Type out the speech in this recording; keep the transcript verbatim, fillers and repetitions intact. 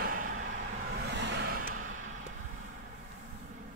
(no speech)